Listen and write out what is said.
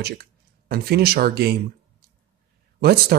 And finish our game. Let's start.